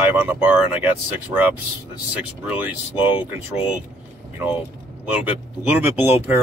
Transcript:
On the bar, and I got 6 reps, 6 really slow, controlled, you know, a little bit below parallel.